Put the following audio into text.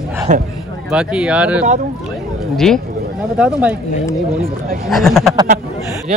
बाकी यार जी मैं बता दूं भाई, नहीं नहीं वो नहीं बता।